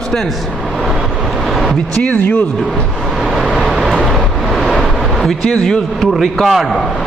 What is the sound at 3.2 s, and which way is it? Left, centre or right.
Vehicle, centre.